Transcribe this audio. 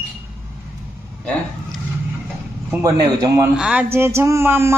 હે, શું બનાવ્યું જમવાનું? આજે જમવામાં?